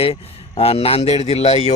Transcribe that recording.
नांदेड जिल्हा.